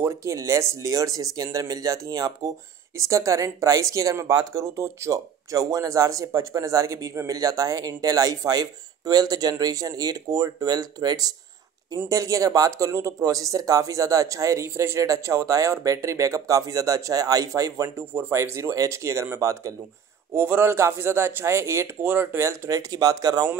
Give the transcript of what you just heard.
4K less layers इसके अंदर मिल जाती हैं आपको। इसका करंट प्राइस की अगर मैं बात करूँ तो 54,000 से 55,000 के बीच में मिल जाता है। Intel i5 12th generation 8 core 12 threads। Intel की अगर बात कर लूँ तो प्रोसेसर काफ़ी ज़्यादा अच्छा है, रिफ्रेश रेट अच्छा होता है और बैटरी बैकअप काफ़ी ज़्यादा अच्छा है। i5 12450H की अगर मैं बात कर लूँ, ओवरऑल काफ़ी ज़्यादा अच्छा है। 8 कोर और 12 थ्रेड की बात कर रहा हूँ।